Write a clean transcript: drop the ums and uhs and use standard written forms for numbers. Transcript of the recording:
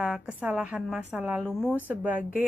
kesalahan masa lalumu sebagai